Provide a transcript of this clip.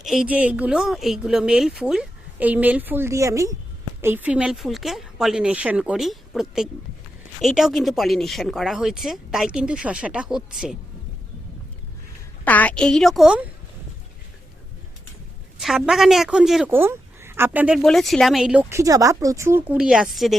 এই যে এইগুলো মেল ফুল, এই মেল ফুল দিয়ে আমি এই ফিমেল ফুলকে পলিনেশন করি প্রত্যেক। এইটাও কিন্তু পলিনেশন করা হয়েছে, তাই কিন্তু শশাটা হচ্ছে। তা এইরকম ছাদ বাগানে এখন যেরকম আপনাদের বলেছিলাম এই লক্ষ্মী জবা প্রচুর কুড়ি আসছে।